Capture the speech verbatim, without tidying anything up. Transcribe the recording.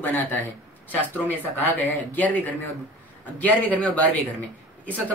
बनाता है। शास्त्रों में ऐसा कहा गया है, ग्यारहवें घर में और ग्यारहवें घर में और बारहवें घर में इस।